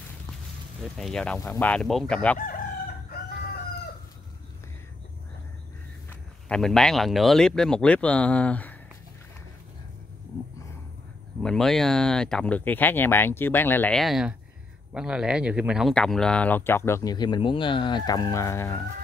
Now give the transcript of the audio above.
Clip này dao động khoảng 300 đến 400 gốc. Tại mình bán lần nửa clip đến một clip mình mới trồng được cây khác nha bạn, chứ bán lẻ lẻ nhiều khi mình không trồng là lọt chọt được, nhiều khi mình muốn trồng.